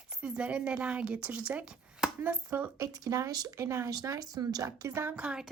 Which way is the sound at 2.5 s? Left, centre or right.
Right.